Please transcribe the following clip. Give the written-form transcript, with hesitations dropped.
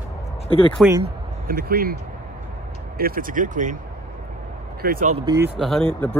Look at the queen. And the queen, if it's a good queen, creates all the bees, the honey, the